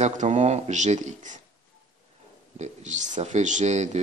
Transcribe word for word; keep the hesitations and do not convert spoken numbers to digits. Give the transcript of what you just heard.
Exactement g de x. Ça fait g de.